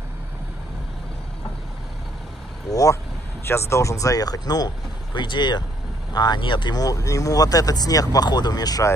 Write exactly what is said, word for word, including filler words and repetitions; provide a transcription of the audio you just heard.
О, сейчас должен заехать. Ну, по идее. А, нет, ему, ему вот этот снег, походу, мешает.